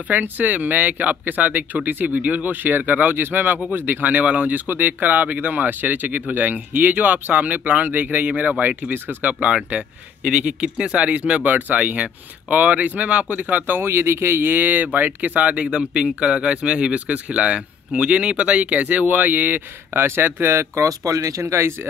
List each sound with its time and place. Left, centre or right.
0.1 s speech: right
9.3 s speech: right